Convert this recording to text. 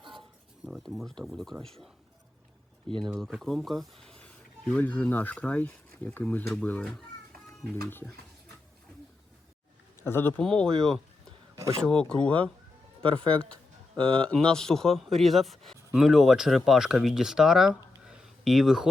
Давайте, може, так буде краще. Є невелика кромка. І ось вже наш край, який ми зробили. Дивіться. За допомогою ось цього круга Перфект насухо різав. Нульова черепашка від Дістара. І виходить.